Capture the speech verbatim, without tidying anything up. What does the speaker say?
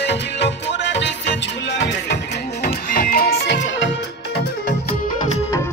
हिलो कोरा जैसे झूला में से कूदी। ऐसे का।